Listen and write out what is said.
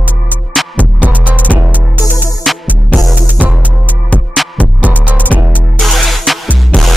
(no speech)